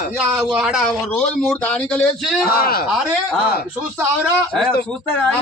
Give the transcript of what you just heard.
ఆడ రోజు 3 తానికలేసి అరే చూస్తావురా? చూస్తా.